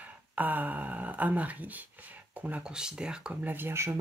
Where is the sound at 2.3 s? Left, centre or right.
Right.